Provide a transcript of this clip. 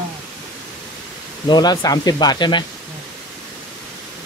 โลละ30 บาทใช่ไหม?